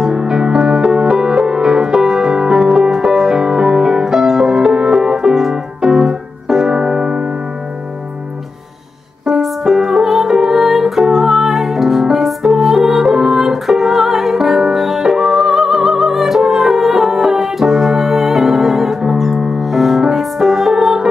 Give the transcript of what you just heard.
This poor man cried, this poor man cried, and the Lord heard him. This poor